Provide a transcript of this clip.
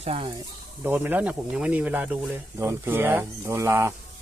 ใช่ โดนไปแล้วเนี่ยผมยังไม่มีเวลาดูเลย โดนคืออะไรโดนลา